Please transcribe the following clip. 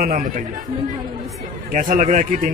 नाम बताइए। कैसा लग रहा है कि?